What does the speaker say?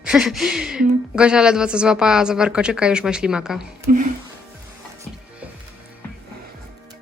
Gosia ledwo co złapała za warkoczyka, już ma ślimaka.